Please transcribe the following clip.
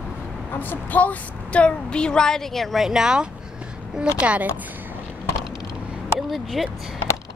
I'm supposed to be riding it right now. Look at it. It legit.